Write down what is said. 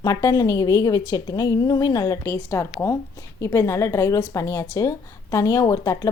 மட்டனில் நீங்கள் வேக வச்சு எடுத்திங்கன்னா இன்னுமே நல்லா டேஸ்ட்டாக இருக்கும். இப்போ இது நல்லா ட்ரை ரோஸ்ட் பண்ணியாச்சு. தனியாக ஒரு தட்டில்.